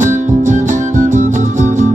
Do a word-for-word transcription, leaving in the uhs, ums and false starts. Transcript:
(no speech)